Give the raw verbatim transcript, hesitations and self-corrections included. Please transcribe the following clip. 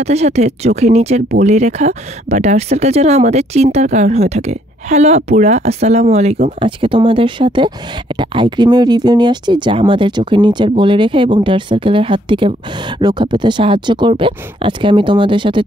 সাথে সাথে চোখের নিচের বলি রেখা বা ডার্ক সার্কেল যেন আমাদের চিন্তার কারণ হয়ে থাকে। হ্যালো আপুরা, আসসালামু আলাইকুম। আজকে তোমাদের সাথে একটা আই ক্রিমের রিভিউ নিয়ে আসছি, যা আমাদের চোখের নিচের বলে রেখা এবং ডার্ক সার্কেলের হাত থেকে রক্ষা পেতে সাহায্য করবে। আজকে আমি তোমাদের সাথে